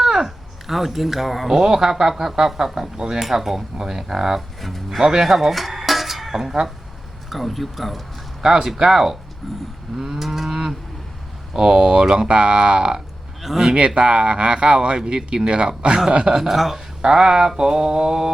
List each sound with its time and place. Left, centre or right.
0.0 s speech: centre
4.4 s speech: centre
4.9 s speech: centre
5.2 s dishes: centre
7.3 s speech: centre
8.6 s speech: centre
9.4 s vehicle: centre
10.0 s cattle: centre
11.5 s speech: centre
13.4 s speech: centre
13.7 s speech: right
16.2 s speech: centre
17.0 s speech: right